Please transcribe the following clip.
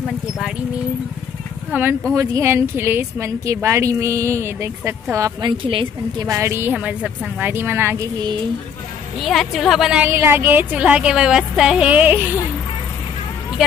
मन के बाड़ी में हमन पहुंच गए हैं खिलेश मन के बाड़ी में। ये देख सकते हो आप मन खिलेश मन के बाड़ी, हमारे सब संगवारी मन आगे है। यहाँ चूल्हा बनाने लागे, चूल्हा के व्यवस्था है।